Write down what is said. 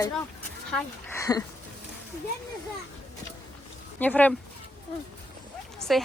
Hi. Єфрем. Say.